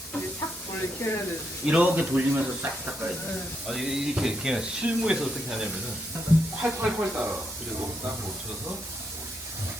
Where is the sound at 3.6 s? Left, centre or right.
Centre.